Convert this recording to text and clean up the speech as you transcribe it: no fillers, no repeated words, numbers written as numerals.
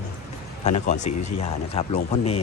พระนครศรีอยุธยานะครับหลวงพ่อเน